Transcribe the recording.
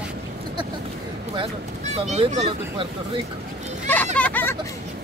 Bueno, saluditos a los de Puerto Rico.